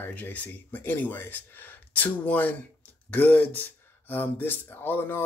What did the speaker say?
JC. But anyways, 2-1 goods. This all in all.